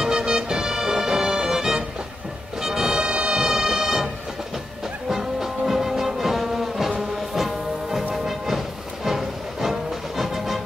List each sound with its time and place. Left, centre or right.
0.0 s music: centre
5.1 s music: centre